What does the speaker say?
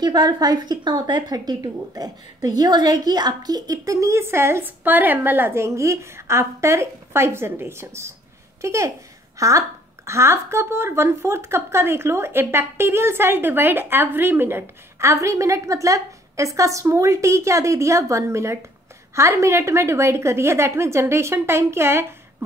की पावर 5 कितना होता है? 32 होता है। तो ये हो जाएगी आपकी इतनी सेल्स पर ml आ जाएंगी आफ्टर 5 जनरेशंस। ठीक है, हाफ कप और 1/4 कप का देख लो। A bacterial cell divide every minute, every minute मतलब इसका स्मॉल टी क्या दे दिया? 1 मिनट। हर मिनट में डिवाइड कर रही है, that mean generation time क्या है?